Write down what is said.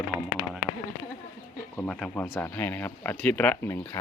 หอมของเรานะครับ คนมาทำความสะอาดให้นะครับ อาทิตย์ละหนึ่งครั้ง